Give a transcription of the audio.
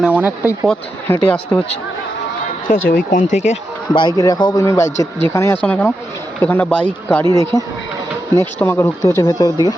অনেকটাই পথ হেঁটে আসতে হচ্ছে, ঠিক আছে। ওই কোণ থেকে বাইক রাখাও, তুমি বাইক যেখানেই আসো না কেন এখানটা বাইক গাড়ি রেখে নেক্সট তোমাকে ঢুকতে হচ্ছে ভেতরের দিকে।